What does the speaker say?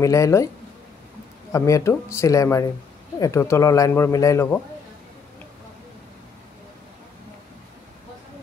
মিলাই লৈ আমি এইটো চিলাই মাৰিম। এইটো তলৰ লাইনবোৰ মিলাই ল'ব।